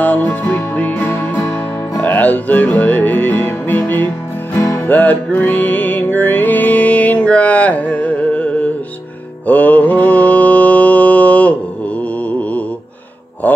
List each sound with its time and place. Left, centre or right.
0.0 s music: left
4.6 s music: left
4.8 s music: left
9.5 s mantra: left